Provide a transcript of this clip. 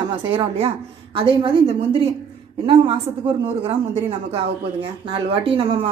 நம்ம செய்கிறோம் இல்லையா, அதே மாதிரி இந்த முந்திரி என்ன மாதத்துக்கு ஒரு 100 கிராம் முந்திரி நமக்கு ஆக போகுதுங்க. 4 வாட்டி நம்ம.